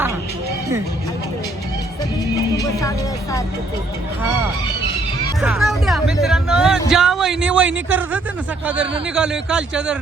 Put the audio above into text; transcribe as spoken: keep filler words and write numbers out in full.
सगळी कुटुंब सारखंच आहे. हा मित्रांनो, ज्या वहिनी वहिनी करत होते ना, सकाळ धरणं निघालोय कालच्या धरणं.